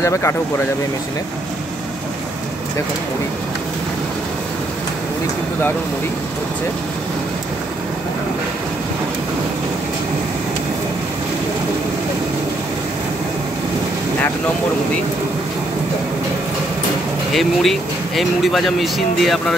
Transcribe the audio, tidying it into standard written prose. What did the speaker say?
যাবে, কাঠেও করা যাবে এই মেশিনে। দেখুন মুড়ি, মুড়ি কিন্তু দারুণ মুড়ি হচ্ছে। এক নম্বর মুড়ি। এই মুড়ি ভাজা মেশিন দিয়ে আপনারা।